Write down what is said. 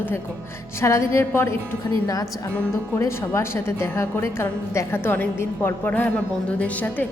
থেকো। সারাদিনের পর একটুখানি নাচ আনন্দ করে সবার সাথে দেখা করে, কারণ দেখা তো অনেক দিন পর পর হয় আমার বন্ধুদের সাথে।